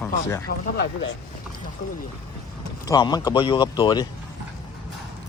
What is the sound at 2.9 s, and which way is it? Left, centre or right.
Speech, centre.